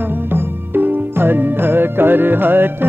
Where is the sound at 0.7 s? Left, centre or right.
Right.